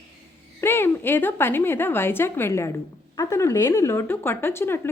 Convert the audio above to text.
ప్రేమ్ ఏదో పని మీద వైజాగ్ వెళ్ళాడు. అతను లేని లోటు కొట్టొచ్చినట్లు.